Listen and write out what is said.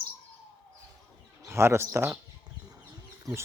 हा रस्ता.